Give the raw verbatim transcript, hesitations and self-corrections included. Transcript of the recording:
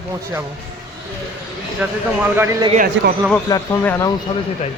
পৌঁছে যাবো। এটাতে তো মালগাড়ি লেগে আছে, কত নম্বর প্ল্যাটফর্মে অ্যানাউন্স হবে সেটাই।